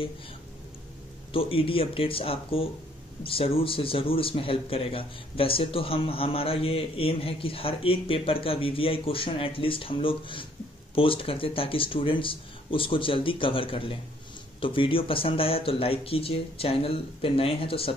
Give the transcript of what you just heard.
तो ED updates आपको ज़रूर से ज़रूर इसमें हेल्प करेगा। वैसे तो हमारा ये एम है कि हर एक पेपर का VVI question at least हम लोग पोस्ट करते ताकि स्टूडेंट्स उसको जल्दी कवर कर लें। तो वीडियो पसंद आया तो लाइक कीजिए, चैनल पे नए हैं तो।